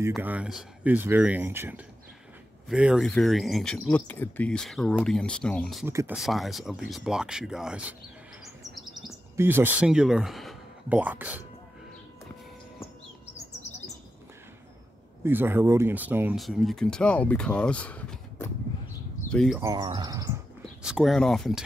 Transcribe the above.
You guys, is very ancient. Very, very ancient. Look at these Herodian stones. Look at the size of these blocks, you guys. These are singular blocks. These are Herodian stones, and you can tell because they are squared off and